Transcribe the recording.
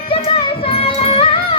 कशाला?